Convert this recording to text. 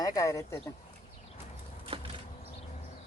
Gayret edin.